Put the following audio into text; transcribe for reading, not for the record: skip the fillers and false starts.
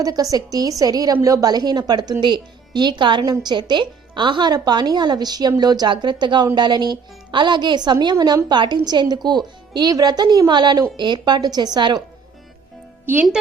నిరోధక శక్తి శరీరంలో బలహీనపడుతుంది. ఈ కారణం చేతే ఆహార పానీయాల విషయంలో జాగ్రత్తగా ఉండాలని, అలాగే సంయమనం పాటించేందుకు ఈ వ్రత నియమాలను ఏర్పాటు చేశారు. ఇంత.